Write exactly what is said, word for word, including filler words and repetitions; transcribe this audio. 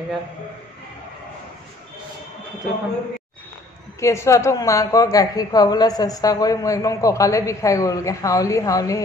ফটোখন। কেঁচুৱাটোক মাকৰ গাখীৰ খুৱাবলৈ চেষ্টা কৰি মোৰ একদম কঁকালে বিষাই গ'লগৈ, হাউলি হাউলি।